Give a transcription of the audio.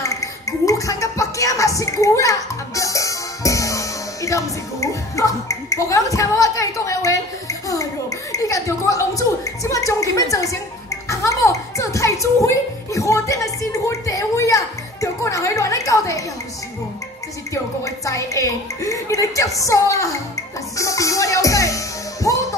牛牵到北京嘛是牛啦，啊毋对，伊都毋是牛。无怪拢听无我佮伊讲的话。哎哟，伊共中国的王子，这摆将近欲做成翁仔某，做太子妃，伊何等的身份地位啊！中国人会乱咧到底，夭寿哦，这是中国的灾祸，伊咧结束啊！但是这摆比我了解，普。